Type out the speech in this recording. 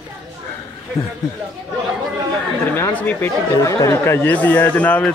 दरमियान से भी पेटी। एक तरीका ये भी है जनाब।